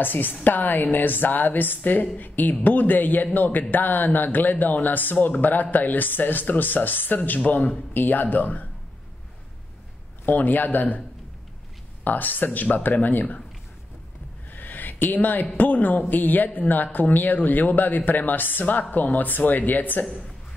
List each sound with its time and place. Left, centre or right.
0.0 s speech: left
10.2 s speech: left
12.0 s speech: left
14.5 s a sound: left
15.5 s speech: left